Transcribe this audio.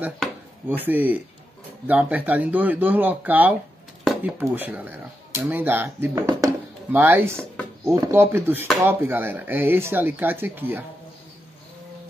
Você dá uma apertada em dois local e puxa, galera. Também dá, de boa. Mas o top dos top, galera, é esse alicate aqui, ó.